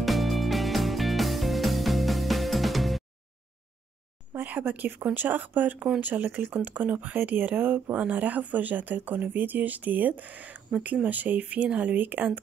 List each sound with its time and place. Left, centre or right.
0.0 s music: centre
4.5 s speech: right